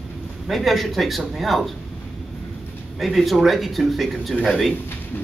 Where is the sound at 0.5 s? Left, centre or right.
Centre.